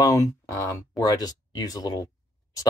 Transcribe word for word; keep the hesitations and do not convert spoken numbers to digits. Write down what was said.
Phone, um, where I just use a little